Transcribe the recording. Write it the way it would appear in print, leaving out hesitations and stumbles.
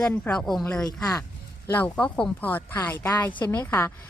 อนพระองค์เลยค่ะ เราก็คงพอถ่ายได้ใช่ไหมคะ